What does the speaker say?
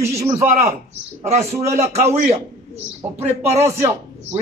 يجيش من فراغ، راه سلالة قوية و préparation.